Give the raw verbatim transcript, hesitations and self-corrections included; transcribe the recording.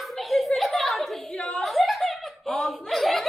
Keselim artık ya. Ağzını.